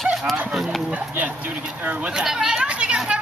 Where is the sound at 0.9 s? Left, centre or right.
Right.